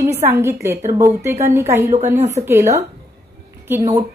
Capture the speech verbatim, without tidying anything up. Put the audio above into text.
मी सांगितले तर बहुतेकांनी, काही लोकांनी असं केलं की नोट.